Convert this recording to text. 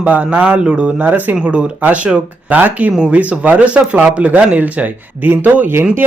నా అల్లుడు, నరసింహుడు, అశోక్, రాఖీ మూవీస్ వరుస ఫ్లాప్లుగా నిలిచాయి. దీంతో ఎన్టీఆర్.